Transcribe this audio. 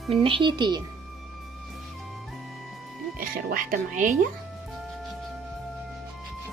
من ناحيتين. آخر واحدة معايا.